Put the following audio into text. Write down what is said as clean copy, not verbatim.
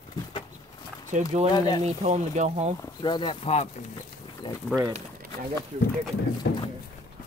So Jordan and me told him to go home. Throw that pop in that bread. I got your chicken.